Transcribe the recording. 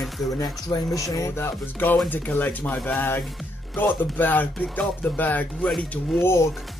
Through an x-ray machine. That was going to collect my bag. Got the bag, picked up the bag, ready to walk.